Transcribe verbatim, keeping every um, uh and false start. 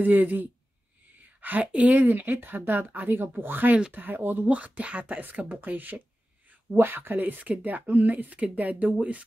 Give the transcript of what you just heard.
Deedii ha eedin cid haddaad adiga bukhayl tahay ood waqti xataa iska buqayshay. Wax kale iska daa, cunno iska daa, dawo.